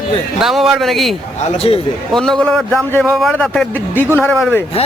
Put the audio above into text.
দামও বাড়বে নাকি? অন্যগুলোর দাম যেভাবে বাড়ে তার থেকে দ্বিগুণ হারে বাড়বে।